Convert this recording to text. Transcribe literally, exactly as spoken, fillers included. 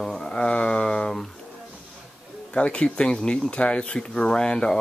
Um, gotta keep things neat and tidy, sweep the veranda.